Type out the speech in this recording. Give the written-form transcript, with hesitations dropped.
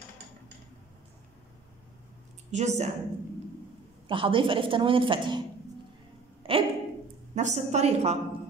جزءا، راح أضيف ألف تنوين الفتح. عب نفس الطريقة.